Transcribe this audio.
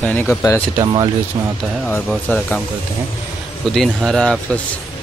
का पैरासीटामॉल भी उसमें होता है और बहुत सारा काम करते हैं। पुदीन हरा आपको।